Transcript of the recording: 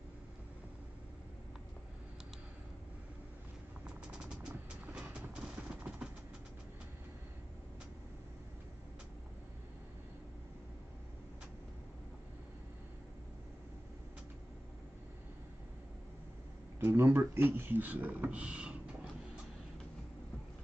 The number 8, he says.